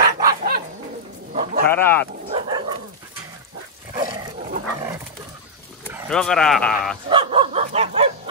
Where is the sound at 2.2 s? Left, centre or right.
Right.